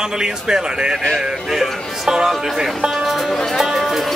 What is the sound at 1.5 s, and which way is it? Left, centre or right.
Music, centre.